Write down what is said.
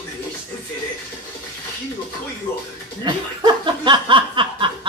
年1年生で金のコインを2枚獲得した。